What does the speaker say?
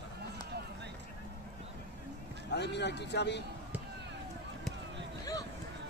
Vale, mira aquí, Xavi.